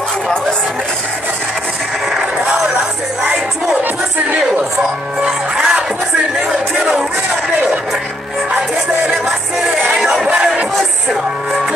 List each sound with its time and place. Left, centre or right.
2.0 s music: centre
3.8 s crowd: right
5.2 s music: right
8.5 s music: centre
9.9 s music: centre
10.2 s music: centre